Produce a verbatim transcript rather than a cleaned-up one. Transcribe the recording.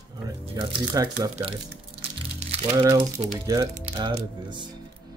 All right, we got three packs left, guys. What else will we get out of this?